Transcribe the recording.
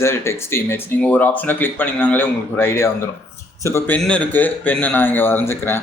Text, image. நீங்கள் ஒரு ஆப்ஷனை கிளிக் பண்ணிங்கனாலே உங்களுக்கு ஒரு ஐடியா வந்துடும். ஸோ இப்போ பென் இருக்குது, பெண்ணை நான் இங்கே வரைஞ்சிக்கிறேன்.